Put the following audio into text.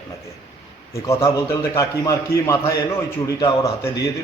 আপনাকে। এই কথা বলতে বলতে কাকিমার কি মাথায় এলো, ওই চুড়িটা ওর হাতে দিয়ে দিল।